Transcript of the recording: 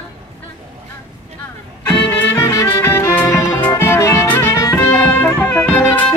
(no speech)